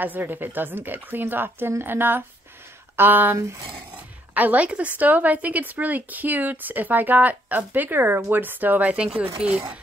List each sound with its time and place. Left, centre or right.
0.0 s a woman's voice: right; by 9.6 s centre